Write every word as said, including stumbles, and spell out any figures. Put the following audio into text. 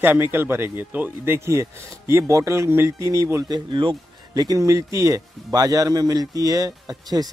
Chemical भरेंगे। तो देखिए ये बॉटल मिलती नहीं बोलते लोग, लेकिन मिलती है, बाज़ार में मिलती है अच्छे से।